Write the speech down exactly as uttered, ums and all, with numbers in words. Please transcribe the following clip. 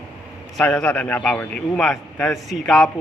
စာရွက်စာတမ်းများပါဝင်သည်ဥပမာဓာတ်ဆီကား။